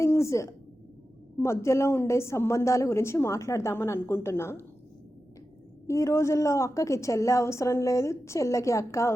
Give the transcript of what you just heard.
Siblings మధ్యలో ఉండే సంబంధాల గురించి మాట్లాడదామని అనుకుంటున్నా. ఈ రోజుల్లో అక్కకి చెల్లె అవసరం లేదు, చెల్లెకి అక్క.